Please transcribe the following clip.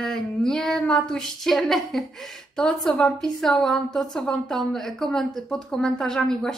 Nie ma tu ściemy. To, co Wam pisałam, to, co Wam tam pod komentarzami właśnie.